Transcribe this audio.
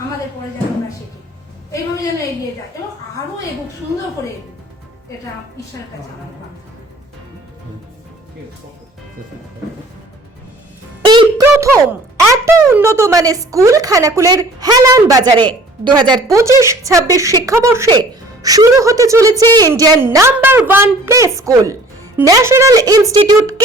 আমাদের পরে যেন ওরা শেখে, এইভাবে যেন এগিয়ে যায় এবং আরও এগোক, সুন্দর করে এগোক, এটা ঈশ্বরের কাছে আমার প্রার্থনা। এই প্রথম এত উন্নত মানের স্কুল খানাকুলের হেলান বাজারে। 2025-26 শিক্ষাবর্ষে শুরু হতে চলেছে Indian number one play school, National Institute.